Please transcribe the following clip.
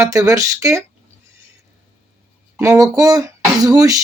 Вершки, молоко згущене.